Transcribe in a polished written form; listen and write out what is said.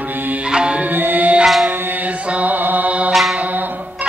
さ。